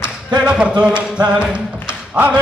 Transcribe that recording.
Che lo porto lontano.